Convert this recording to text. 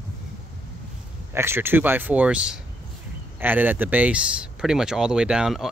Extra 2x4s added at the base, pretty much all the way down.